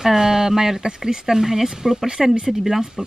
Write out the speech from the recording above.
mayoritas Kristen, hanya 10%, bisa dibilang.